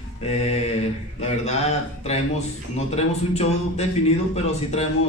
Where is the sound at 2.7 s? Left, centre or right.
Left.